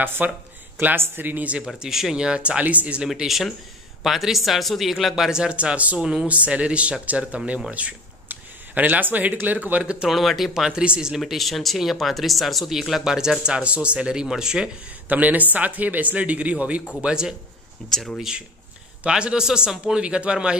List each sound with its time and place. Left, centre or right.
0.0 s speech: right
1.8 s speech: centre
3.1 s speech: centre; by 5.9 s right
5.9 s speech: centre
6.2 s speech: right
10.0 s speech: centre
11.1 s speech: centre
15.0 s speech: right
17.8 s speech: centre
19.0 s speech: centre